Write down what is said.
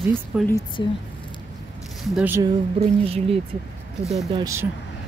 Здесь полиция. Даже в бронежилете туда дальше.